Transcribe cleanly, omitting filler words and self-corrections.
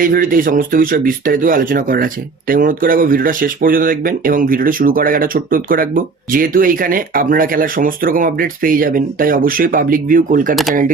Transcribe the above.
এই ভিডিওতে এই সমস্ত বিষয় বিস্তারিত আলোচনা করা আছে, তাই অনুরোধ করে রাখবো ভিডিওটা শেষ পর্যন্ত দেখবেন এবং ভিডিওটা শুরু করার আগে একটা ছোট্ট অনুরোধ করে রাখবো, যেহেতু এইখানে আপনারা খেলার সমস্ত রকম আপডেটস পেয়ে যাবেন, তাই অবশ্যই পাবলিক ভিউ কলকাতা চ্যানেলটি।